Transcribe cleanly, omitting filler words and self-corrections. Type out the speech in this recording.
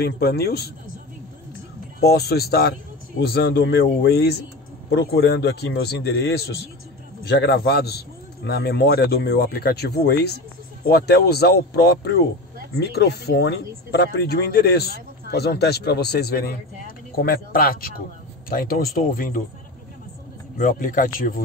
Pan News. Posso estar usando o meu Waze, procurando aqui meus endereços já gravados na memória do meu aplicativo Waze, ou até usar o próprio microfone para pedir o endereço. Vou fazer um teste para vocês verem como é prático, tá? Então eu estou ouvindo meu aplicativo.